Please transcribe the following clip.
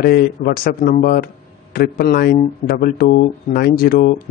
हमारे WhatsApp number 9992290।